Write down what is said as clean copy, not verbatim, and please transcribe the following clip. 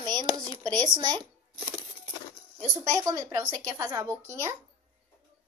Menos de preço, né? Eu super recomendo pra você que quer fazer uma boquinha.